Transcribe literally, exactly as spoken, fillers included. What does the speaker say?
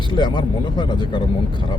আসলে আমার মনে হয় না যে কারো মন খারাপ।